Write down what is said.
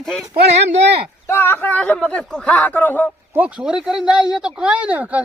પણ એમ ને. તો આકડા છો, મગજ ખા કરો છો. કોક ચોરી કરીને જાય એ તો કઈ ને.